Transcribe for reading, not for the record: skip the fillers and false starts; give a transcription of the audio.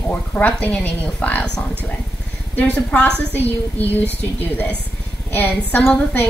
or corrupting any new files onto it. There's a process that you use to do this, and some of the things